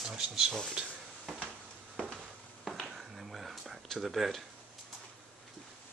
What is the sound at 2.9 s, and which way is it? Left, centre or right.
Whispering, centre.